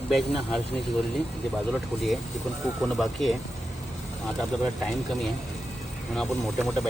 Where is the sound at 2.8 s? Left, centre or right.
Centre.